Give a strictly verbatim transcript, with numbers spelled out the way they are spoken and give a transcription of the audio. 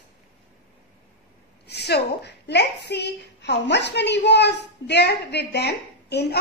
So let's see how much money was there with them in.